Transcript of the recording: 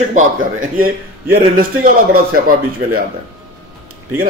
बात कर रहे हैं। ये रियलिस्टिक वाला बड़ा स्यापा बीच में ले आता है, ठीक है ना।